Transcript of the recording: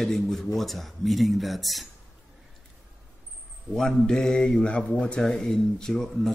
With water, meaning that one day you'll have water in